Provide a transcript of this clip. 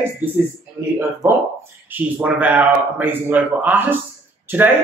This is Emily Ertvaag. She's one of our amazing local artists. Today,